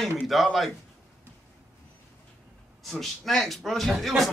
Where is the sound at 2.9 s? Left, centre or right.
Centre.